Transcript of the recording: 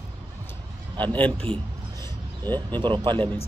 An MP, member of parliament.